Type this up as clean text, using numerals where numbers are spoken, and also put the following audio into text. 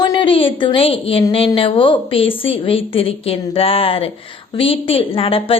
உன்னுடைய துணை என்னென்னவோ பேசி வைத்திருக்கின்றார். வீட்டில் நடப்பது.